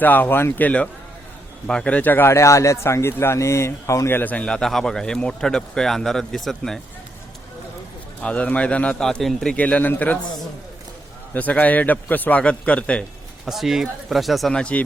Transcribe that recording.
आव्हान केलं, भाकऱ्याच्या गाड्या आल्यात सांगितलं आणि खाऊन घ्यायला सांगितलं. आता हा बघा, हे मोठं डबकं आहे, अंधारात दिसत नाही. आझाद मैदानात आत एंट्री केल्यानंतरच जसं काय हे डबकं स्वागत करतंय अशी प्रशासनाची.